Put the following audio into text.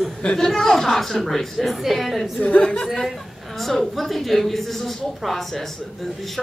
The neurotoxin breaks down. The sand absorbs it. So what they do is there's this whole process. The